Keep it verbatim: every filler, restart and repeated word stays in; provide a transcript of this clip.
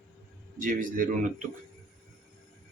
Cevizleri unuttuk.